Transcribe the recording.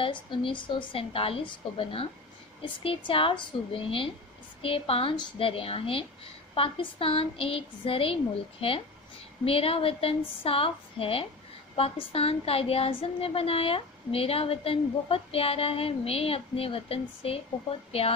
अगस्त 1947 को बना। इसके 4 सूबे हैं। इसके 5 दरिया हैं। पाकिस्तान एक ज़रई मुल्क है। मेरा वतन साफ़ है। पाकिस्तान कायदे आज़म ने बनाया। मेरा वतन बहुत प्यारा है। मैं अपने वतन से बहुत प्यार।